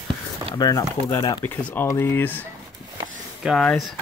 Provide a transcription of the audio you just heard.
I better not pull that out because all these guys.